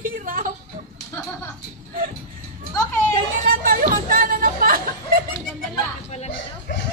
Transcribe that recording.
Hirap. Okay. Ganyan lang tayo hagdanan ng bahay. Ganda pala nito.